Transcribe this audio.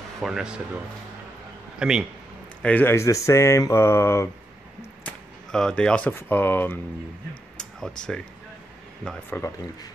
Fornecedor. I mean, it's the same. They also, how to say? No, I forgot English.